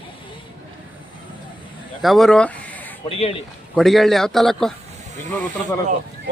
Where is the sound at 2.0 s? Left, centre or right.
Centre.